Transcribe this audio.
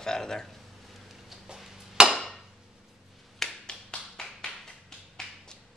Out of there.